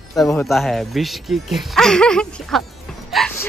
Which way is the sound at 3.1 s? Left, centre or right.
Centre.